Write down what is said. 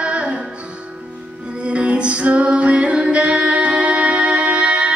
And it ain't slowing down.